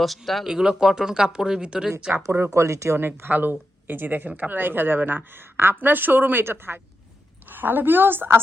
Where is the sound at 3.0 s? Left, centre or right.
Right.